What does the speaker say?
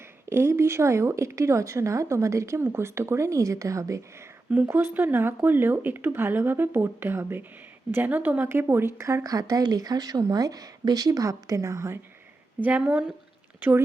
এই বিষয়েও একটি রচনা তোমাদেরকে মুখস্থ করে নিয়ে যেতে হবে। মুখস্থ না করলেও একটু ভালোভাবে পড়তে হবে, যেন তোমাকে পরীক্ষার খাতায় লেখার সময় বেশি ভাবতে না হয়। যেমন।